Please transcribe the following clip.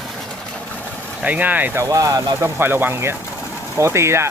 ใช้ง่ายแต่ว่าเราต้องคอยระวังเงี้ย ปกติอะ